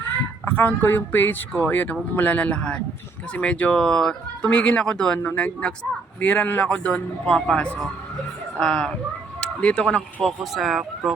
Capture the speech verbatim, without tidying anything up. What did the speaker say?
Account ko, yung page ko, ayun, namumula na lahat. Kasi medyo tumigil ako doon, nag, nag, bira na lang ako doon pumapasok. Ah, dito ako nag-focus sa.